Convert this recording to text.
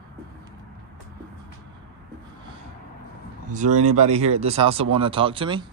Is there anybody here at this house that want to talk to me?